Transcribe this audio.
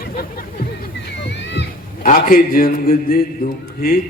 આખી જિંદગી દુઃખી.